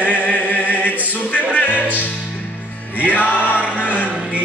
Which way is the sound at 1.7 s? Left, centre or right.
Right.